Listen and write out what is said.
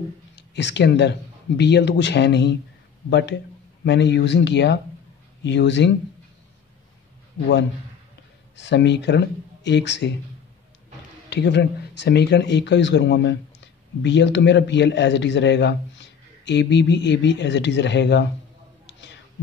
इसके अंदर BL तो कुछ है नहीं, बट मैंने यूजिंग किया, यूजिंग 1 समीकरण 1 से। ठीक है फ्रेंड, समीकरण 1 का यूज़ करूँगा मैं। BL तो मेरा BL as it is रहेगा, AB भी AB as it is रहेगा।